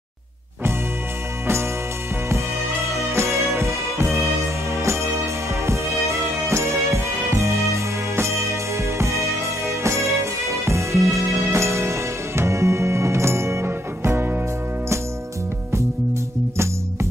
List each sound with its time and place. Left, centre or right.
2.9 s music: right